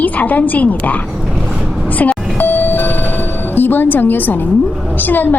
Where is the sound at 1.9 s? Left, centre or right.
Left.